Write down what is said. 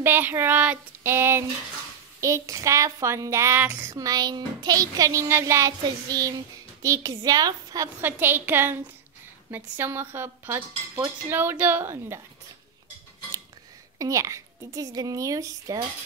Behraad en ik ga vandaag mijn tekeningen laten zien die ik zelf heb getekend met sommige potloden en dat. En ja, dit is de nieuwste.